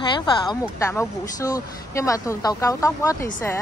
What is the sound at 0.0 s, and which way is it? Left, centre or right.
Speech, centre.